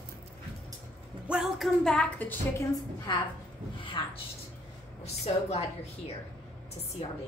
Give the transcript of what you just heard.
Welcome back. The chickens have hatched. We're so glad you're here to see our baby.